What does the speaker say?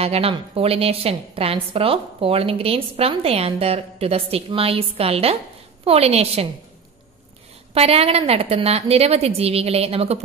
പരാഗണം, pollination. Transfer of pollen grains from the anther to the stigma is called pollination. പരാഗണം നടത്തുന്ന നിരവധി ജീവികളെ നമുക്ക്